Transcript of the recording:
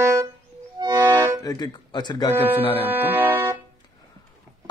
एक एक अक्षर गा के हम सुना रहे हैं आपको।